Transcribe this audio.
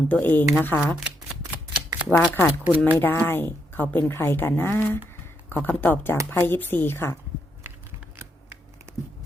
ตัวเองนะคะ ว่าขาดคุณไม่ได้ เขาเป็นใครกันนะ ขอคำตอบจากไพ่ยิปซีค่ะ